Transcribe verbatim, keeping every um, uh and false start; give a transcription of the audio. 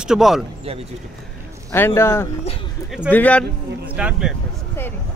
To ball. Yeah, we choose to. And uh, Divya Star player first.